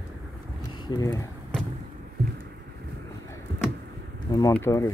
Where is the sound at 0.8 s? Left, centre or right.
Centre.